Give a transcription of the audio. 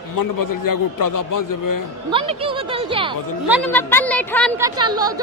मन बदल जाए, गुट्टा दाबा जब। मन क्यों बदल जाए? मन में पहले ठान का चलो।